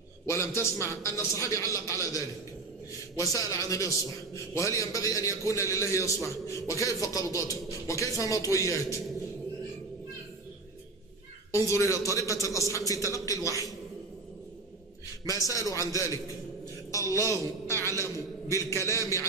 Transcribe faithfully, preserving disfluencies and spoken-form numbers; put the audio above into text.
ولم تسمع أن الصحابي علق على ذلك وسأل عن الإصبع، وهل ينبغي أن يكون لله إصبع، وكيف قبضته، وكيف مطوياته. انظر إلى طريقة الأصحاب في تلقي الوحي، ما سألوا عن ذلك. الله أعلم بالكلام.